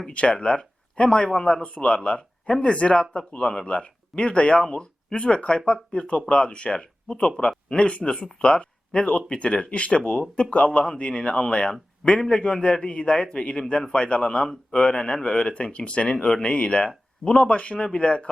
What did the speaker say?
İçerler, hem hayvanlarını sularlar, hem de ziraatta kullanırlar. Bir de yağmur düz ve kaypak bir toprağa düşer. Bu toprak ne üstünde su tutar ne de ot bitirir. İşte bu tıpkı Allah'ın dinini anlayan, benimle gönderdiği hidayet ve ilimden faydalanan, öğrenen ve öğreten kimsenin örneği ile buna başını bile